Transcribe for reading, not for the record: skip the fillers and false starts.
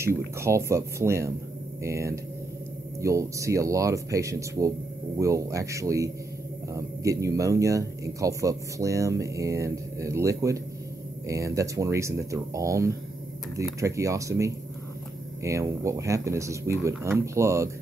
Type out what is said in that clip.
She would cough up phlegm, and you'll see a lot of patients will actually get pneumonia and cough up phlegm and liquid, and that's one reason that they're on the tracheostomy. And what would happen is we would unplug.